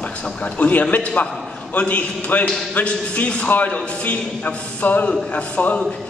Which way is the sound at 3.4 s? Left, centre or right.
Left.